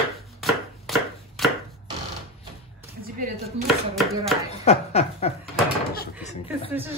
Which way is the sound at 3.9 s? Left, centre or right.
Centre.